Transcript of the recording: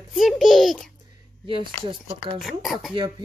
Я сейчас покажу, как я пью.